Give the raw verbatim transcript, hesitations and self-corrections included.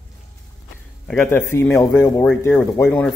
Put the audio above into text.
I got that female available right there with the white on her.